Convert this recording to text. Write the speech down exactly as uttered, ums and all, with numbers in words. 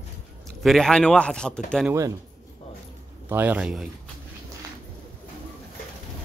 في ريحاني واحد حط، الثاني وينه؟ طاير. هيو هيو.